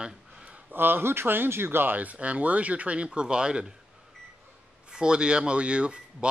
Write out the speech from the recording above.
Who trains you guys, and where is your training provided for the MOU?